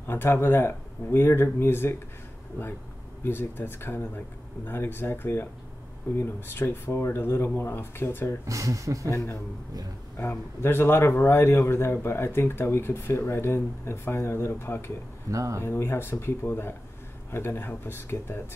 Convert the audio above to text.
On top of that, weird music, like music that's kind of like not exactly, you know, straightforward, a little more off kilter. And there's a lot of variety over there, but I think that we could fit right in and find our little pocket. No. And we have some people that are going to help us get that.